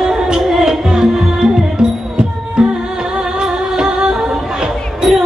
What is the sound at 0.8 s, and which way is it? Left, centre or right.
Music, right.